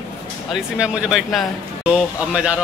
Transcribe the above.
और इसी में मुझे बैठना है। तो अब मैं जा रहा हूँ।